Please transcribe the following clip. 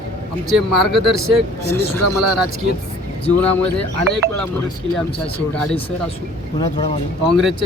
आमचे मार्गदर्शक, त्यांनी सुद्धा मला राजकीय जीवनामध्ये अनेक वेळा मदत केली. आमचे असे गाडे सर असो, काँग्रेसचे.